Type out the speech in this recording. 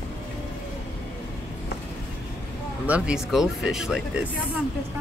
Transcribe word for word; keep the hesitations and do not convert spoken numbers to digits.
I love these goldfish like this.